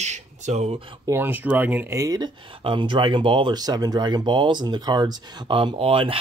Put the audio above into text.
So Orange Dragon Aid, Dragon Ball, there's 7 Dragon Balls, and the cards on.